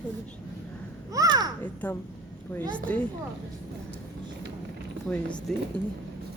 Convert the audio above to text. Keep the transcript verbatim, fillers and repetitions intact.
Ходиш. І там поїзди, поїзди і.